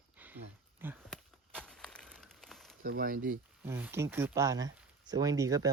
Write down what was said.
สบายดี กิ้งกือป่านะสวัสดีก็แปล